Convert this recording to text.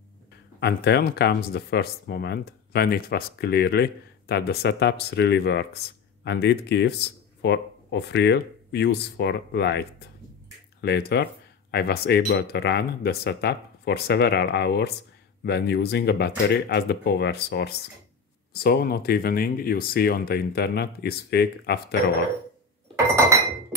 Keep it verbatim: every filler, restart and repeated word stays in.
And then comes the first moment when it was clearly that the setup really works and it gives for of real use for light. Later, I was able to run the setup for several hours when using a battery as the power source. So not everything you see on the internet is fake after all.